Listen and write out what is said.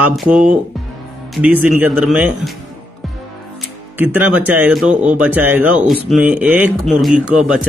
आपको 20 दिन के अंदर में कितना बच्चा आएगा तो वो बच्चा आएगा, उसमें एक मुर्गी को बच्चा।